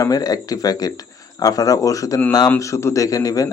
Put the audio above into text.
একটি প্যাকেট। আপনারা ওষুধের নাম শুধু দেখে নেবেন।